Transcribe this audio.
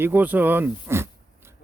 이곳은.